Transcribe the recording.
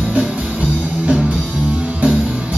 (no speech)